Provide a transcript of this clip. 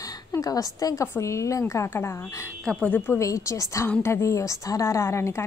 ఇంకా వస్తే ఇంకా ఫుల్ ఇంకా అక్కడ ఇంకా పొదుపు వెయిట్ చేస్తూ ఉంటుంది, వస్తారా రారని. కానీ.